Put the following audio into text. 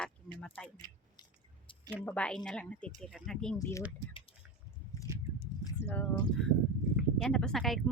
Namatay na. Yung babae na lang natitira, naging byuda. So, yan, tapos na kayo.